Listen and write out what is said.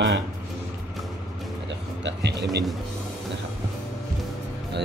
ว่า อาจจะแข็งเล่มนิดนึงนะครับ